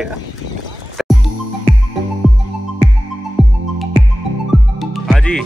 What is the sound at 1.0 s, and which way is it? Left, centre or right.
Music, centre.